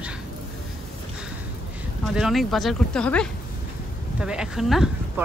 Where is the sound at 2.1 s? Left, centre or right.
Centre.